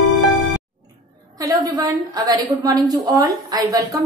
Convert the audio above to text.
Hello everyone, a very good morning to all. I welcome